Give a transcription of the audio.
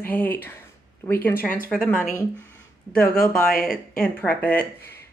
We can transfer the money. They'll go buy it and prep it.